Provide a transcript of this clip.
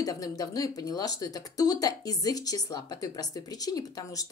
Давным-давно я поняла, что это кто-то из их числа. По той простой причине, потому что